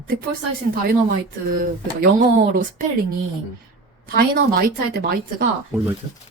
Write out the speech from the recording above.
덱 포사이신 다이너마이트, 그러니까 영어로 스펠링이 다이너마이트 할 때 might가 Almighty?